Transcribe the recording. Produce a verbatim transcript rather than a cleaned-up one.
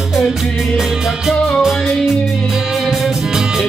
Entwirita ko waniriye.